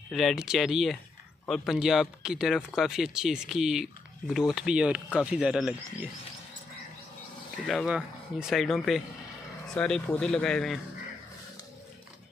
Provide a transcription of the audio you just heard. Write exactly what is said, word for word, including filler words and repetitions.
Red cherry है और पंजाब की तरफ काफ़ी अच्छी इसकी ग्रोथ भी है और काफ़ी ज़्यादा लगती है। इसके अलावा ये साइडों पे सारे पौधे लगाए हुए हैं।